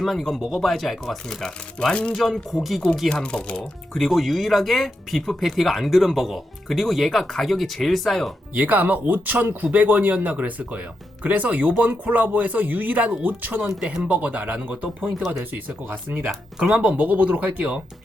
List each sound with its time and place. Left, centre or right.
0.0 s speech: centre
2.1 s speech: centre
3.6 s speech: centre
8.5 s speech: right
13.7 s speech: centre; by 16.3 s right
16.3 s speech: centre